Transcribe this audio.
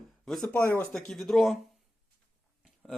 Висипаю ось таке відро.